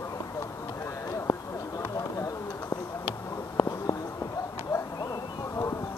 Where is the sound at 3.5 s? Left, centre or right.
Left.